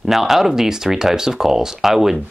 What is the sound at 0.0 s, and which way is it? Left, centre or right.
Speech, centre.